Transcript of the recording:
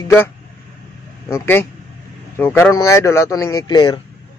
Okay. So karon mga idol, ato ning i-clear.